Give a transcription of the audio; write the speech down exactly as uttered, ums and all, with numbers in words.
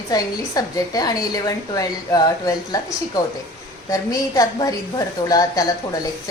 English subject आहे आणि eleven twelve ट्वेल्थला ते शिकवते. तर मी त्यात भरीत भरतोला त्याला थोडं लेक्चर.